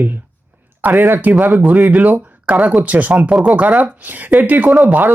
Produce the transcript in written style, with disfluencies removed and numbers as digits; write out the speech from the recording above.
আর এরা কিভাবে ঘুরিয়ে দিল? কারা করছে? সম্পর্ক খারাপ। এটি কোনো ভারত।